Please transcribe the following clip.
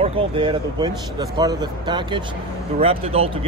They added the winch. That's part of the package. We wrapped it all together.